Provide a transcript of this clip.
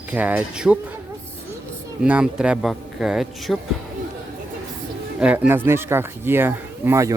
Кетчуп. Нам треба кетчуп. На знижках є майонез.